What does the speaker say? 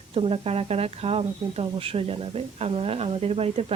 তোমরা কারা কারা খাও আমাকে কিন্তু অবশ্যই জানাবে। আমাদের বাড়িতে।